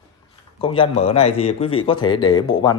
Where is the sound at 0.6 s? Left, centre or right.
Centre.